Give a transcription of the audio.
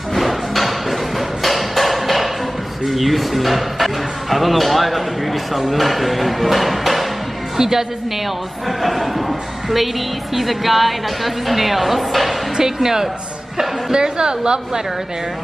See, you see. I don't know why I got the beauty salon thing, but... He does his nails. Ladies, he's a guy that does his nails. Take notes. There's a love letter there.